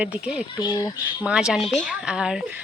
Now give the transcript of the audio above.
দিকে একটু মাছ আনবে আর।